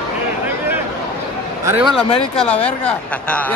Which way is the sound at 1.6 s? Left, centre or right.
Centre.